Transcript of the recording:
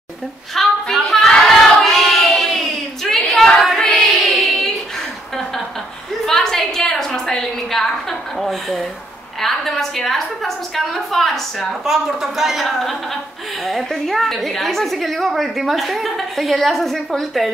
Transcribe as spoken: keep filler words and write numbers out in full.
Happy Halloween! Trick or treat! Φάρσα ή κέρασμα στα ελληνικά. Okay. Εάν δεν μας κεράσετε, θα σας κάνουμε φάρσα. Πάμε πορτοκάλια. Ε, παιδιά, Δεν πειράζει. Είμαστε και λίγο απροετοίμαστοι. Τα γυαλιά σας είναι πολύ τέλεια.